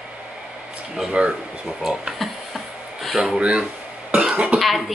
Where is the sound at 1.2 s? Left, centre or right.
Right.